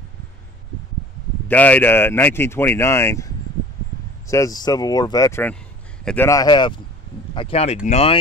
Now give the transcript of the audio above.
Died 1929. Says a Civil War veteran. And then I counted 9.